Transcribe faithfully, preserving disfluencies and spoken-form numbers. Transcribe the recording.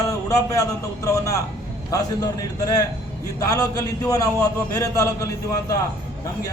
ಉಡಾಫೆ ಆದಂಥ ಉತ್ತರವನ್ನು ತಹಸೀಲ್ದಾರ್ ನೀಡ್ತಾರೆ. ಈ ತಾಲೂಕಲ್ಲಿ ಇದ್ದೀವ ನಾವು ಅಥವಾ ಬೇರೆ ತಾಲೂಕಲ್ಲಿ ಇದ್ದೀವ ಅಂತ ನಮಗೆ.